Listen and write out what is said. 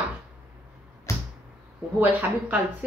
وهو الحبيب قال.